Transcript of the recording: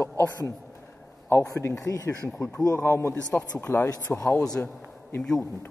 Offen auch für den griechischen Kulturraum und ist doch zugleich zu Hause im Judentum.